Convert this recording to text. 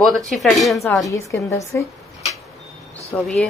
बहुत अच्छी फ्रेग्रेंस आ रही है इसके अंदर से। सो अब ये।